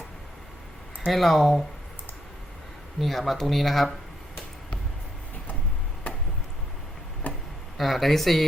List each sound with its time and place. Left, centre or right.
1.1 s speech: centre
3.0 s speech: centre
7.2 s a sound: left
7.8 s speech: centre